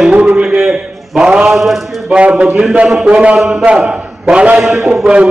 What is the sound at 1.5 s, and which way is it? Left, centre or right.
Speech, centre.